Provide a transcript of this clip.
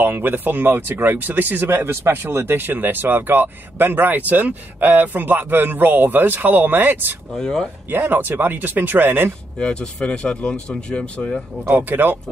With a fun motor group. So this is a bit of a special edition, this. So I've got Ben Brereton from Blackburn Rovers. Hello, mate. Are you alright? Yeah, not too bad. You just been training? Yeah, just finished, had lunch, done gym, so yeah. Okay, doke.